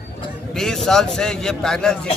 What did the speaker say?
20 साल से ये पैनल।